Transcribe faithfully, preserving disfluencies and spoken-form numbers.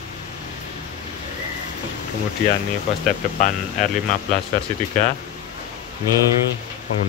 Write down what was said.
Kemudian ini footstep depan R lima belas versi tiga. Ini.